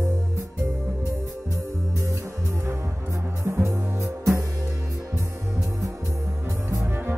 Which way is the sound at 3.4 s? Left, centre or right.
Right.